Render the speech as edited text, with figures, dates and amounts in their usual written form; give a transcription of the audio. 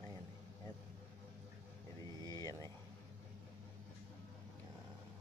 Ini, jadi ini. Nah.